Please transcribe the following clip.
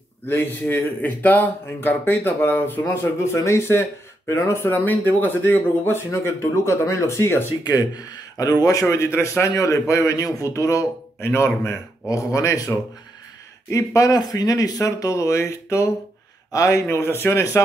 Le dice, está en carpeta para sumarse al club Xeneize, pero no solamente Boca se tiene que preocupar, sino que el Toluca también lo sigue, así que al uruguayo de 23 años le puede venir un futuro enorme. Ojo con eso. Y para finalizar todo esto, hay negociaciones.